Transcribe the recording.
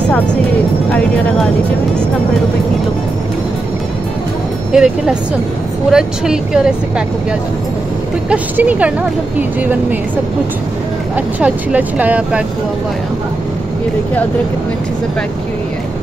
हिसाब से आइडिया लगा लीजिए, 90 रुपये किलो। ये देखिए लहसुन पूरा छिल के और ऐसे पैक हो गया जाता है। कोई कष्ट ही नहीं करना मतलब कि जीवन में, सब कुछ अच्छा छिला छिलाया पैक हुआ हुआ है। ये देखिए अदरक कितने अच्छे से पैक की हुई है।